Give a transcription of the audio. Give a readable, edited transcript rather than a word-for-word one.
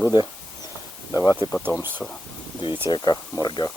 Буде давати потомство. Дивіться, яка мордяка.